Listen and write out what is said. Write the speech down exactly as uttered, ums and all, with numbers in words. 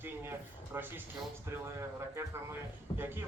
Російські обстріли ракетами, які